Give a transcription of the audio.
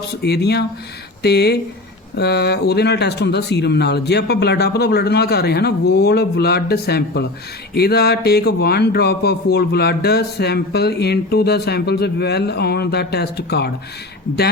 ایہدیاں تے اوہدے نال ٹیسٹ ہوندا سیرم نال۔ جے آپاں بلڈ، آپاں تاں بلڈ نال کر رہے ہاں نا، hole blood sample ایہدا، take one drop of whole blood sample into the samples well on the test card. Then.